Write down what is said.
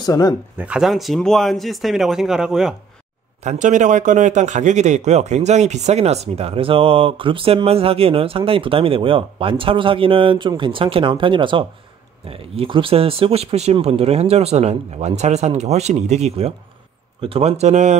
가장 진보한 시스템이라고 생각을 하고요. 단점이라고 할 거는 일단 가격이 되겠고요. 굉장히 비싸게 나왔습니다. 그래서 groupset만 사기에는 상당히 부담이 되고요. 완차로 사기는 좀 괜찮게 나온 편이라서 이 groupset을 쓰고 싶으신 분들은 현재로서는 완차를 사는 게 훨씬 이득이고요. 두 번째는